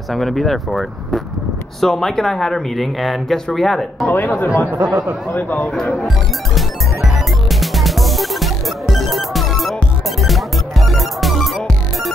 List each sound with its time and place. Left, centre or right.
0.1 s speech: centre
4.1 s speech: left
4.6 s speech: right
5.3 s speech: left
5.9 s music: centre